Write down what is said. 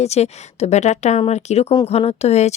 তো ব্যাটারটা আমার কীরকম ঘনত্ব হয়েছে।